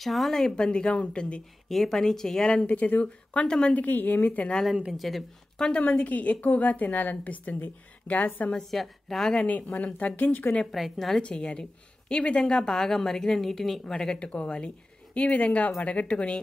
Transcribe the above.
చాలా ఇబ్బందిగా ఉంటుంది. ఏ పని చేయాలనిపించదు. కొంతమందికి ఏమీ తినాలనిపించదు, కొంతమందికి ఎక్కువగా తినాలనిపిస్తుంది. గ్యాస్ సమస్య రాగానే మనం తగ్గించుకునే ప్రయత్నాలు చేయాలి. ఈ విధంగా బాగా మరిగిన నీటిని వడగట్టుకోవాలి. ఈ విధంగా వడగట్టుకుని.